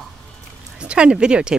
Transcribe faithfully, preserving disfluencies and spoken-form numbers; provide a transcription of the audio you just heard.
I was trying to videotape.